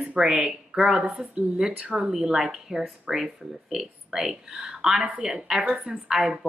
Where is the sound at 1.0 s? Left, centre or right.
Right.